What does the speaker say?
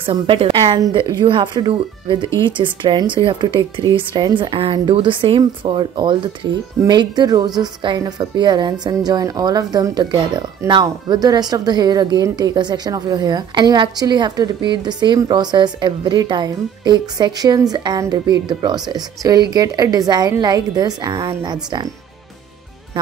Some petals, and you have to do with each strand. So you have to take 3 strands and do the same for all the 3. Make the roses kind of appearance and join all of them together. Now with the rest of the hair, again take a section of your hair, and you actually have to repeat the same process every time. Take sections and repeat the process. So you'll get a design like this, and that's done.